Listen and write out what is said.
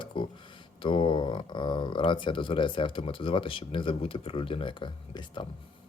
То рація дозволяє це автоматизувати, щоб не забути про людину, яка десь там.